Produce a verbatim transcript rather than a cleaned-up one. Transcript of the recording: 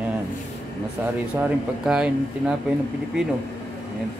Ayan. Masari-saring pagkain ng tinapay ng Pilipino. Ayan.